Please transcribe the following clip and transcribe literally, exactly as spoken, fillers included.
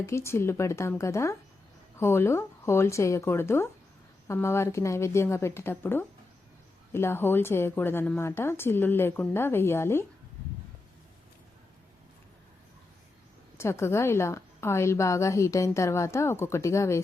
చిల్లు పెడతాం కదా, హోలు హోల్ చేయకూడదు. అమ్మవారికి నైవేద్యంగా పెట్టేటప్పుడు ఇలా హోల్ చేయకూడదు అన్నమాట. చిల్లులు లేకుండా వెయ్యాలి. చక్కగా ఇలా ఆయిల్ బాగా హీట్ అయిన తర్వాత ఒక్కొక్కటిగా వేసి.